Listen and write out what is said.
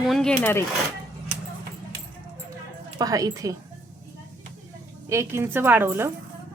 घेणार आहे. पहा, इथे 1 इंच वाढवलं.